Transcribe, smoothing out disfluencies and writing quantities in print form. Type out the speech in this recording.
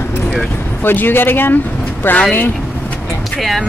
Good. What'd you get again? Brownie? Cam.